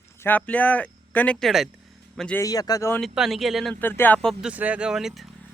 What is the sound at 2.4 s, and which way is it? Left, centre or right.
Speech, left.